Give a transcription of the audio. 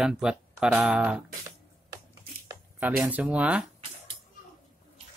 Buat para kalian semua.